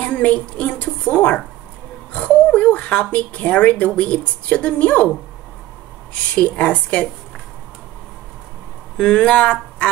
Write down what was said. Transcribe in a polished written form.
And made into flour. Who will help me carry the wheat to the mill? She asked. Not